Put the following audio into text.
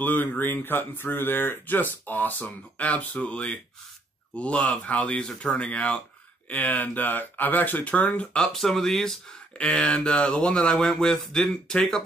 Blue and green cutting through there. Just awesome. Absolutely love how these are turning out. And I've actually turned up some of these, and the one that I went with didn't take up